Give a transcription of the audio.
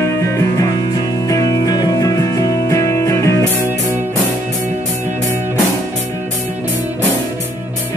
4, 1, 2, 3, 4, 1, 2, 3, 4.